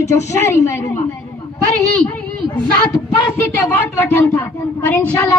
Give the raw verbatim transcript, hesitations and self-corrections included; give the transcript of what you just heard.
جو شهري محروم آهي، پر هي ذات پرستي تي ووٽ وٺن ٿا، پر انشاءالله۔